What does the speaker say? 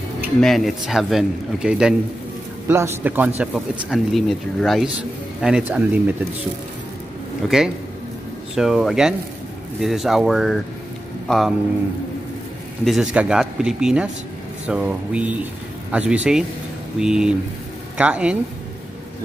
Man, it's heaven. Okay, then plus the concept of it's unlimited rice and it's unlimited soup. Okay, so again, this is Kagat Pilipinas. So we, as we say, we kain.